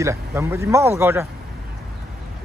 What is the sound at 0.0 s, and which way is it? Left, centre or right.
A man's voice, centre.